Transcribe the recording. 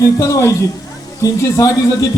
कीर्तन व्हायची. 360 दिवसाची.